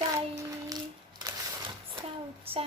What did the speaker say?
ใจ เศร้าใจ